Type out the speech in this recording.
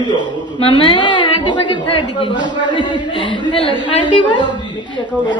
ମାମା, anti ପାଖରେ ଥାଏ ଟିକେ। ହେଲା ଆଣ୍ଟି ବା।